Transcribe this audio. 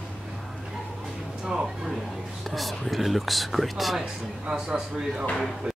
This really looks great. Oh, excellent. That's really, I'm really pleased.